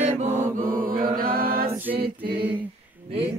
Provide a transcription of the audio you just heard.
Mogu gasiti.